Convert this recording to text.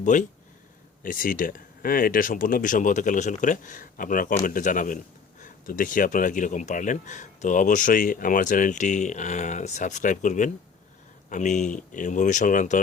এই সিটা, হ্যাঁ, এটা সম্পূর্ণ বিষমবাহুতে ক্যালকুলেশন করে আপনারা কমেন্টে জানাবেন। তো দেখি আপনারা কীরকম পারলেন। তো অবশ্যই আমার চ্যানেলটি সাবস্ক্রাইব করবেন। আমি ভূমি সংক্রান্ত।